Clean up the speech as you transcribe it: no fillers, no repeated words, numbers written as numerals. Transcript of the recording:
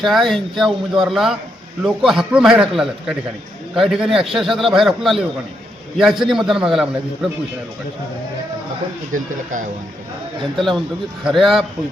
यांच्या उमेदवाराला लोक हाकलून बाहेर हाकलालेत. काही ठिकाणी अक्षरशः त्याला बाहेर हाकलून आले लोकांनी. यायचं नाही मतदान मागायला म्हणा, इकडे पोझिशन आहे लोकांनी. आपण जनतेला काय आव्हान करणार? जनतेला म्हणतो की खऱ्या.